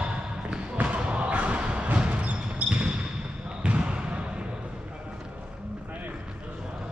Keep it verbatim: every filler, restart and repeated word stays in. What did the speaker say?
Nine eight.